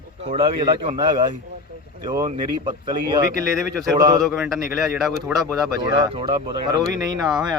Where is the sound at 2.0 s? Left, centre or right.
Centre.